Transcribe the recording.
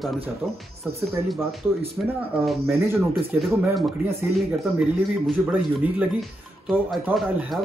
बताना चाहता हूँ। सबसे पहली बात तो इसमें ना मैंने जो नोटिस किया, देखो मैं मकड़ियाँ सेल नहीं करता, मेरे लिए भी मुझे बड़ा यूनिक लगी, तो I thought I have.